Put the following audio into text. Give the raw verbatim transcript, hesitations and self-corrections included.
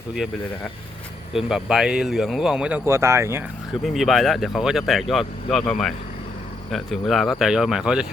ทุเรียนไปเลยนะฮะ จนแบบใบเหลืองร่วงไม่ต้องกลัวตายอย่างเงี้ยคือไม่มีใบแล้วเดี๋ยวเขาก็จะแตกยอดยอดมาใหม่ เนี่ยถึงเวลาก็แตกยอดใหม่เขาจะ